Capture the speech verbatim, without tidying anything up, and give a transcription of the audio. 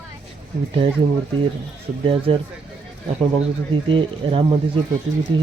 विठ्ठलाची मूर्ती. सध्या जर आपण बघू शकतो, तिथे राम मंदिरची प्रतिकृती.